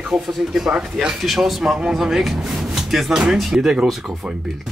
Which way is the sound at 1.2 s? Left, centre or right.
Centre.